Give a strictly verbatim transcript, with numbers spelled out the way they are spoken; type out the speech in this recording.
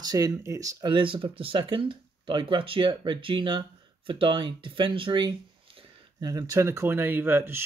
Latin, it's Elizabeth the Second, Dei Gratia Regina for Dei Defensori. And I'm going to turn the coin over to